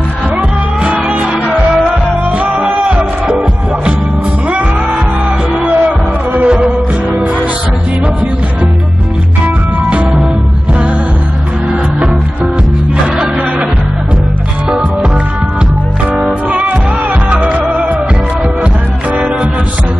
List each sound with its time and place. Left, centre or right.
0.4 s music: right
2.5 s music: centre
5.9 s music: right
16.4 s music: right